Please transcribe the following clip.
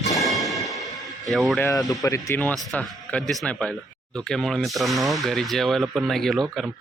एवढ्या दुपारी 3 वाजता कधीच नाही पाहिलं. धुक्यामुळे मित्रांनो घरी जेवायला पण नाही गेलो, कारण.